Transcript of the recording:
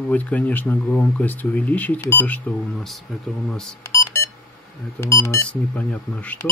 Конечно, громкость увеличить. Это что у нас? Это у нас непонятно что.